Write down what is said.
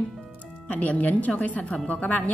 điểm nhấn cho cái sản phẩm của các bạn nhé.